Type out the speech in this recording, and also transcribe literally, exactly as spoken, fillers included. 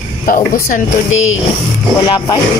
Paubusan today. Wala pa.